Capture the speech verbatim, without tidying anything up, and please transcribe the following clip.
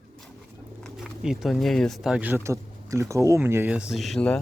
I to nie jest tak, że to tylko u mnie jest źle.